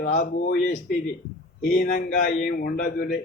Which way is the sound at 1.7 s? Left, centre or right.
Left.